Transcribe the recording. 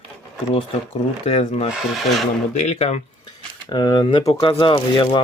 Просто крутезна, крутезна моделька. Не показав я вам.